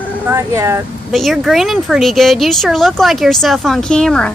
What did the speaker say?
Not yet. But you're grinning pretty good. You sure look like yourself on camera.